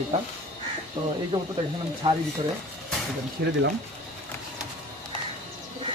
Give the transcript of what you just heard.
তো এই কবুতরটা এখানে আমি ছাড়ি ভিতরে, আমি ছেড়ে দিলাম।